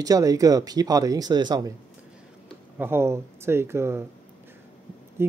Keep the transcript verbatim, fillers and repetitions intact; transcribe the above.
加了一个琵琶的音色在上面，然后这个。音。